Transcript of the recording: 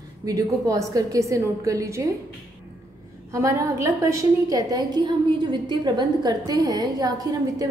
Video को pause करके इसे नोट कर लीजिए। हमारा अगला क्वेश्चन ये कहता है कि हम ये जो वित्तीय प्रबंध करते हैं या आखिर हम वित्तीय